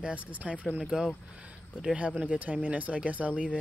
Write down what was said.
Basket. It's time for them to go, but they're having a good time in it, so I guess I'll leave it.